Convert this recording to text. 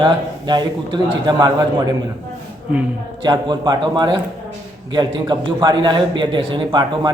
Direct ઉતરીને સીધા મારવા જ મળે મને. ચાર પાંચ પાટો માર્યા, ઘેરથી કબજો ફાડી નાખ્યો, બે ઢેસણે પાટો મારી.